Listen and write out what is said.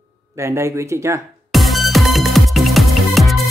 Đèn đây quý anh chị nhá.